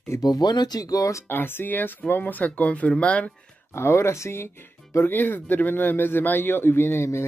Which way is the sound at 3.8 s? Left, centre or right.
Left.